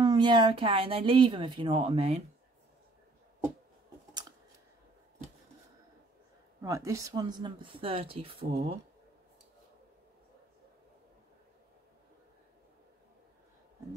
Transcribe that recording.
Yeah, okay, and they leave them, if you know what I mean. Right, this one's number 34. And